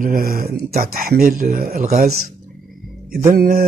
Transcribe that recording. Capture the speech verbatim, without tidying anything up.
نتاع تحميل الغاز. إذن.